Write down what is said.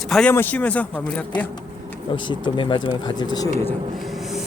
바디 한번 씌우면서 마무리할게요. 역시 또 맨 마지막에 바디를 또 씌워줘야죠.